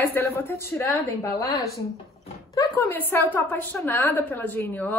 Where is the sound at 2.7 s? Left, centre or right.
Left.